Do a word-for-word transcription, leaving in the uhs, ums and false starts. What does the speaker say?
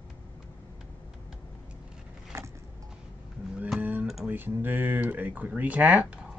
And then we can do a quick recap.